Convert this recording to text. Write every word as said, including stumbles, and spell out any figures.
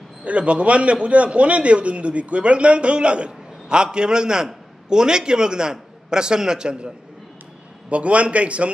એટલે ભગવાનને પૂછે, કોને દેવદુંદુભી? કેવળ જ્ઞાન થયું લાગે છે? હા, કેવળ જ્ઞાન. કોને કેવળ જ્ઞાન? પ્રસન્નચંદ્ર. ભગવાન કંઈક.